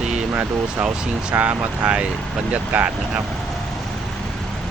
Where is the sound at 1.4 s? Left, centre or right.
Right.